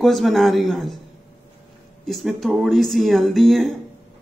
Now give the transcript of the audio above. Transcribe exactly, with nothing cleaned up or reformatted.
बना रही हूँ आज। इसमें थोड़ी सी हल्दी है।